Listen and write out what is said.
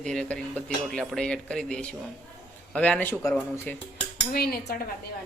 ધીરે કરીને બધી રોટલી આપણે એડ કરી દઈશું આમ. હવે આને શું કરવાનું છે? હવે એને ચડવા દેવાની.